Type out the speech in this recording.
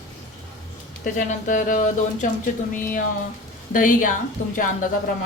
त्याच्यानंतर 2 चमचे तुम्ही दही घ्या तुमच्या अंदाजाप्रमाणे.